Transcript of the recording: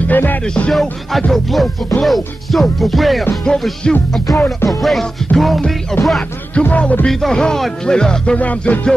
And at a show, I go blow for blow. So beware, or it's you I'm gonna erase. Call me a rock, come on, will be the hard place. The rhymes are dope.